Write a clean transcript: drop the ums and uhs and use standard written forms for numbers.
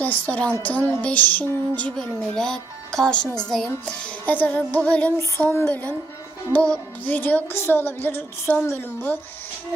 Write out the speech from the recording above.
Restaurant'ın 5. bölümüyle karşınızdayım. Evet arkadaşlar, bu bölüm son bölüm. Bu video kısa olabilir. Son bölüm bu.